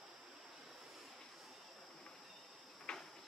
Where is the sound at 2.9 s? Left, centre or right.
Left.